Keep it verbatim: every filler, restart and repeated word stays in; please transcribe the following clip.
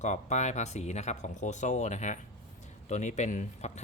กรอบป้ายภาษีนะครับของโคโซ่นะฮะ ตัวนี้เป็นพัก